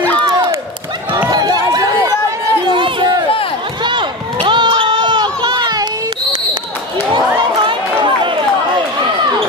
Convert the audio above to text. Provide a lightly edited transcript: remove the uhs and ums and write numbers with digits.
Watch out! Oh, guys! You worked so hard for it.